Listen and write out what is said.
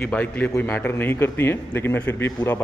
Bike के लिए कोई मैटर नहीं करती हैं, लेकिन मैं फिर भी पूरा।